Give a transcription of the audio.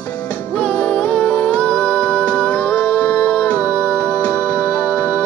Whoa.